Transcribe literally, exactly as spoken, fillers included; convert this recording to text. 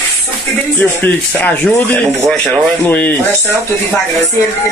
E o Pix, ajude É bom pro colesterol, é? Luiz. Colesterol tudo emagrece. Ele,